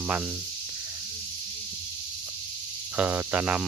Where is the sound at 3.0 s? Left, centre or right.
Right.